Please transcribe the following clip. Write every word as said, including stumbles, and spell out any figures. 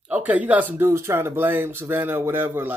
Okay, you got some dudes trying to blame Savannah or whatever. Like,